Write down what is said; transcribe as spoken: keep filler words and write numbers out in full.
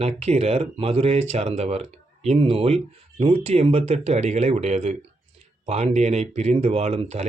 நக்கீரர் மதுரையைச் சார்ந்தவர். இந்நூல் நூற்றி எண்பத்தெட்டு அடிகளை உடையது. பாண்டியனைப் பிரிந்து வாழும் தலை.